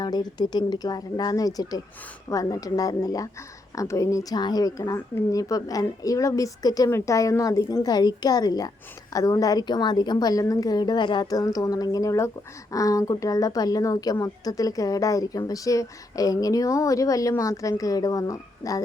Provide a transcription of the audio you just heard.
അവിടെ ഇരുത്തിയിട്ട് ഇങ്ങോട്ടേക്ക് വരണ്ടാന്ന് വെച്ചിട്ട് വന്നിട്ടുണ്ടായിരുന്നില്ല. അപ്പോൾ ഇനി ചായ വെക്കണം. ഇനിയിപ്പം ഇവള് ബിസ്ക്കറ്റ് മിഠായിയൊന്നും അധികം കഴിക്കാറില്ല. അതുകൊണ്ടായിരിക്കും അധികം പല്ലൊന്നും കേട് വരാത്തതെന്ന് തോന്നണം. ഇങ്ങനെയുള്ള കുട്ടികളുടെ പല്ല് നോക്കിയാൽ മൊത്തത്തിൽ കേടായിരിക്കും. പക്ഷേ എങ്ങനെയോ ഒരു പല്ല് മാത്രം കേട് വന്നു. അത്.